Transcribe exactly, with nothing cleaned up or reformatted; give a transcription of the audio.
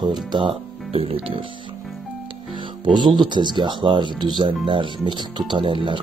Ahırda ölüdür. Bozuldu tezgahlar, düzenler, mekik tutan eller.